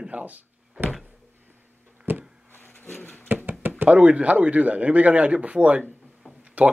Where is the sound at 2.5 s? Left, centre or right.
Left.